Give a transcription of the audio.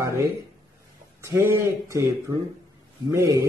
Whare, te tēpu, me.